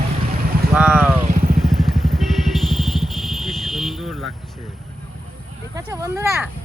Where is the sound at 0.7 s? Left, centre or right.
Centre.